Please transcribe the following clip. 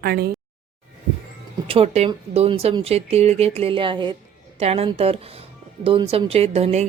आणि छोटे 2 चमचे तीळ घेतलेले आहेत. त्यानंतर 2 चमचे धने.